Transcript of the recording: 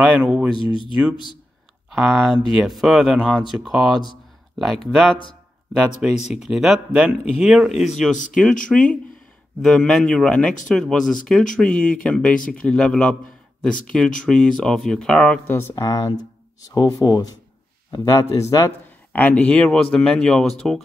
Try and always use dupes. And yeah, further enhance your cards like that. That's basically that. Then here is your skill tree. The menu right next to it was a skill tree. Here you can basically level up the skill trees of your characters and so forth. That is that. And here was the menu I was talking